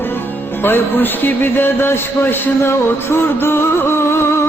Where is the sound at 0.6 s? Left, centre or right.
Left.